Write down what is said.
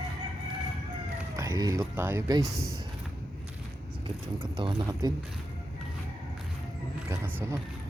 Pahilot tayo, guys. Sakit ang katawan natin. Kaso lang.